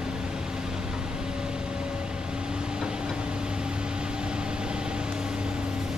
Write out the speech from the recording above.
(no speech)